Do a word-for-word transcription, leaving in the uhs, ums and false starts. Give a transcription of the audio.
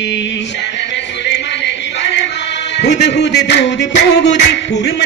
ഹുദ് ഹുദ് ദൂത് പോകുതേ.